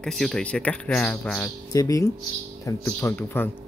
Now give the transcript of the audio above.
Các siêu thị sẽ cắt ra và chế biến thành từng phần từng phần.